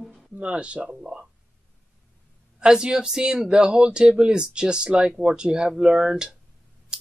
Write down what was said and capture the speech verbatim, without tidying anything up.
MashaAllah. As you have seen, the whole table is just like what you have learned.